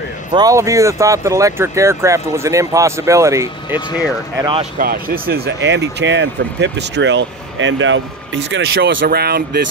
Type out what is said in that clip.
For all of you that thought that electric aircraft was an impossibility, it's here at Oshkosh. This is Andy Chan from Pipistrel, and he's going to show us around